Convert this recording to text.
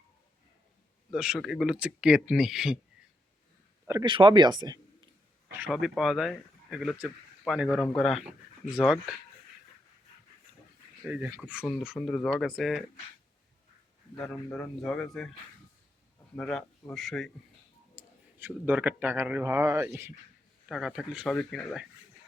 দর্শক, এগুলো হচ্ছে কেতনি, আর কি সবই আছে, সবই পাওয়া যায়। এগুলো হচ্ছে পানি গরম করা জগ। এই যে খুব সুন্দর সুন্দর জগ আছে, দারুণ দারুণ জগ আছে। আপনারা অবশ্যই, শুধু দরকার টাকার রে ভাই, টাকা থাকলে সবই কিনা যায়।